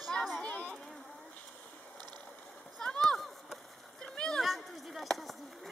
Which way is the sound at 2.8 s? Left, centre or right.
Centre.